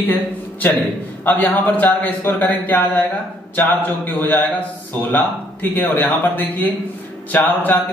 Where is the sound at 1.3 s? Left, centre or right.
Left.